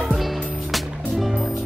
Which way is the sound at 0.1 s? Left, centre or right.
Centre.